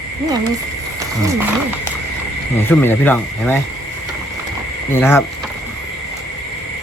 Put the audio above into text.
นี่ นี่ซุ่มนี่นะพี่น้องเห็นไหม นี่นะครับ